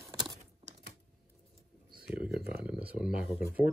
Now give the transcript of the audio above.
Let's see what we can find in this one. Michael Conforto.